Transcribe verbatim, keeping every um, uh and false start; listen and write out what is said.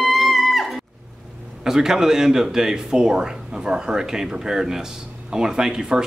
As we come to the end of day four of our hurricane preparedness, I want to thank you first.